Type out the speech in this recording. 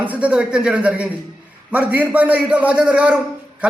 సంసిద్ధత వ్యక్తం చేయడం జరిగింది. మరి దీనిపైన ఈటల రాజేందర్ గారు.